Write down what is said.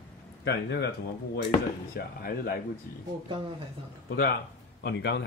干，你那个怎么不威震一下？还是来不及？我刚刚才上。不对啊，哦，你刚才。